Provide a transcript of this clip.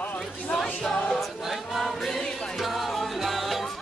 Really light.